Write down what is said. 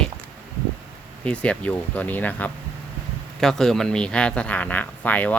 ที่เสียบอยู่ตัวนี้นะครับ ก็คือมันมีแค่สถานะไฟว่า